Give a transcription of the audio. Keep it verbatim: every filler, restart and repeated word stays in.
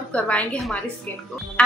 करवाएंगे हमारी स्किन को।